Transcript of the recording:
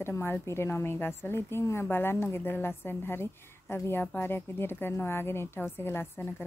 මල් පිරෙනවා මේ ගස්වල. ඉතින් බලන්න ගෙදර ලස්සනට හරි ව්‍යාපාරයක් විදිහට කරන ඔයාගේ නෙට් හවුස් එක ලස්සන.